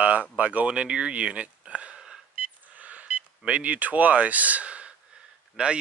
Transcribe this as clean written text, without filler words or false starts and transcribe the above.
By going into your unit, menu twice. Now you